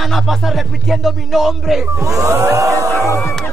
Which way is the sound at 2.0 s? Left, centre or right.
Right.